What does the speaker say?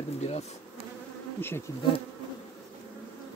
Biraz bu şekilde.